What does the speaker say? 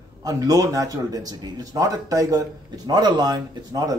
and low natural density. It's not a tiger, it's not a lion, it's not a